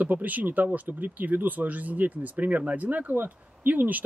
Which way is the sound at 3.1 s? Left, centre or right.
Right.